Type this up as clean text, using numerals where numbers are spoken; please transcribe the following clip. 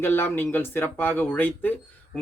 எங்கெல்லாம் நீங்கள் சிறப்பாக உழைத்து.